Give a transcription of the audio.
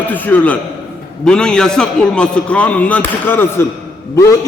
Tartışıyorlar. Bunun yasak olması kanundan çıkarılsın. Bu.